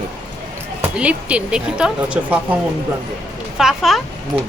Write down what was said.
লিপটিন দেখি তো। এটা হচ্ছে ফাফা মুন ব্র্যান্ডের। ফাফা মুন।